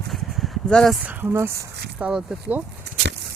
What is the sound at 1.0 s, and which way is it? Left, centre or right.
Speech, right.